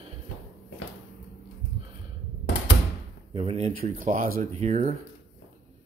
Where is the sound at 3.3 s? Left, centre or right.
Right.